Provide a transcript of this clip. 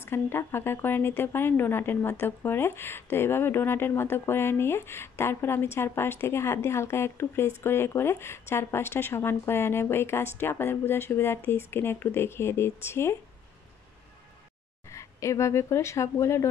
মাঝখানটা ফাঁকা করে নিতে পারেন ডোনাটের মতো করে। তো এভাবে ডোনাটের মতো করে নিয়ে তারপর আমি চারপাশ থেকে হাত দিয়ে হালকা একটু প্রেস করে করে চারপাশটা সমান করে নেব। এই কাজটি আপনাদের বোঝার সুবিধার্থে স্ক্রিনে একটু দেখিয়ে দিচ্ছি। এভাবে করে সবগুলো।